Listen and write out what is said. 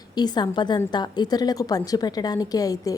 ఈ సంపదంతా ఇతరులకు పంచిపెట్టడానికే అయితే.